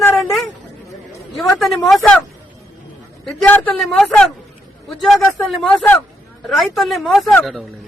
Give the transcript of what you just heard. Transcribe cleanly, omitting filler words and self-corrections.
యువతని మోసం, విద్యార్థుల్ని మోసం, ఉద్యోగస్తుల్ని మోసం, రైతుల్ని మోసం.